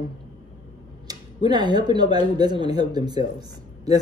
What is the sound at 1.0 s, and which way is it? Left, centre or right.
Speech, centre.